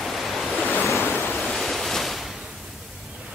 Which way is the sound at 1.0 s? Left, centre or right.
Left.